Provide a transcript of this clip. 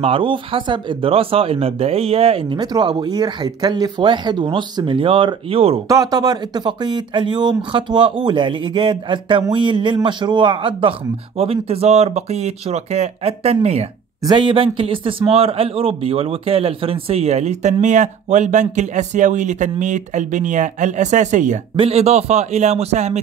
معروف حسب الدراسة المبدئية إن مترو أبو قير هيتكلف 1.5 مليار يورو. تعتبر اتفاقية اليوم خطوة أولى لإيجاد التمويل للمشروع الضخم، وبانتظار بقية شركاء التنمية زي بنك الاستثمار الأوروبي والوكالة الفرنسية للتنمية والبنك الآسيوي لتنمية البنية الأساسية، بالإضافة إلى مساهمة.